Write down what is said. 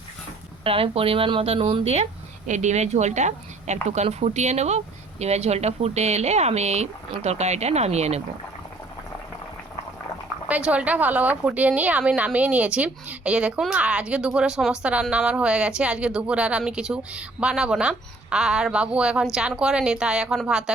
আমি পরিমাণ মতো নুন দিয়ে এই ডিমের ঝোলটা একটুখানি ফুটিয়ে নেব। ডিমের ঝোলটা ফুটে এলে আমি এই তরকারিটা নামিয়ে নেব। ঝোলটা ভালোভাবে ফুটিয়ে নিয়ে আমি নামিয়ে নিয়েছি। এই যে দেখুন, আর আজকে দুপুরের সমস্ত রান্না আমার হয়ে গেছে। আজকে দুপুরে আর আমি কিছু বানাবো না। আর বাবু এখন চান করেনি, তাই এখন ভাত।